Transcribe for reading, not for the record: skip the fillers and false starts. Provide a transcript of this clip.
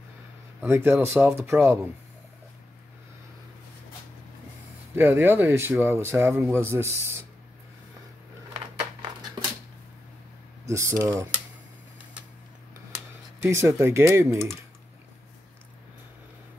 I think that'll solve the problem. Yeah, the other issue I was having was this piece that they gave me.